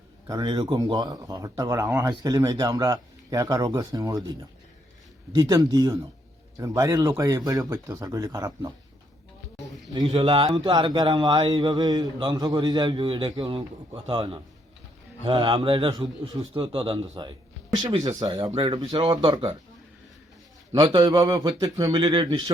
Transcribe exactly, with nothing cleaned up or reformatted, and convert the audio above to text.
কারণ এরকম গ- হত্যা করা আমার হাইস্কুলের মেয়েদের আমরা একা রোগ সিমড় দিই না, দিতাম দিও না। এখন বাইরের লোক এবারে অত্যাচার করলে খারাপ না। ইনশাল্লাহ আমি তো আর গ্রাম হয় এইভাবে ধ্বংস করে যাই, এটা কোনো কথা হয় না। হ্যাঁ, আমরা এটা সু- সুস্থ তদন্ত চাই। অবশ্যই বিচার চাই আমরা, এটা বিচার হওয়ার দরকার, নয়তো এভাবে প্রত্যেক ফ্যামিলির নিঃস্ব।